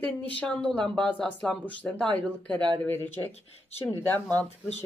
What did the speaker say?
Nişanlı olan bazı aslan burçlarında ayrılık kararı verecek. Şimdiden mantıklı.